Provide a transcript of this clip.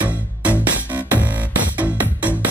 (no speech)